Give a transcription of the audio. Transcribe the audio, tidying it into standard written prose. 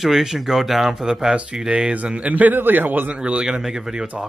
Situation go down for the past few days, and admittedly I wasn't really going to make a video talking